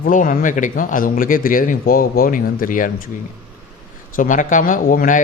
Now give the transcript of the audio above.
அவ்வளோ நன்மை கிடைக்கும். அது உங்களுக்கே தெரியாது. நீங்கள் போக போக நீங்கள் வந்து தெரிய ஆரம்பிச்சுக்குவீங்க. ஸோ மறக்காமல் ஓம் விநாயகர்.